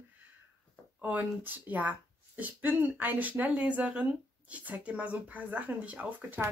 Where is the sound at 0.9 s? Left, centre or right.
Centre.